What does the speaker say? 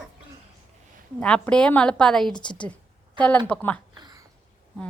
அப்படியே மழுப்பாத இடிச்சிட்டு தள்ளு அந்த பக்கமா.